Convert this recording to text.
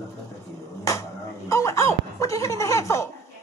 Oh, ow! What you hit me in the head for?